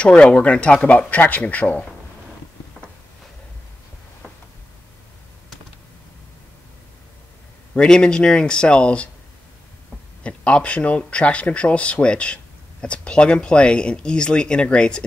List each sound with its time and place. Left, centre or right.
0.0 s a man's voice: left
7.7 s speech: centre
10.2 s a man's voice: centre